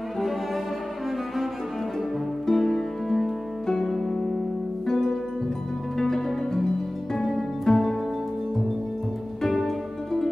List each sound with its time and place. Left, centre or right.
2.5 s music: centre
5.9 s music: centre
9.4 s music: centre